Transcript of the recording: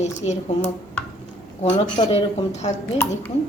এরকম ঘনত্বটা এরকম থাকবে, দেখুন।